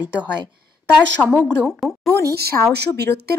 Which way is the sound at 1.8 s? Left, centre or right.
Centre.